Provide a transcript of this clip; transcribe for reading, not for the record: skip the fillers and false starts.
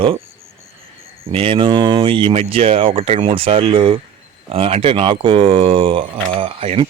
నేను ఈ మధ్య 1, 2, 3 సార్లు అంటే నాకు ఎంత.